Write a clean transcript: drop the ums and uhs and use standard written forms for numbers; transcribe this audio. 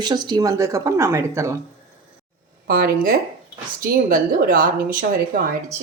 நிமிஷம் ஸ்டீம் வந்ததுக்கப்புறம் நாம் எடுத்துடலாம். பாருங்கள், ஸ்டீம் வந்து ஒரு 6 நிமிஷம் வரைக்கும் ஆயிடுச்சு.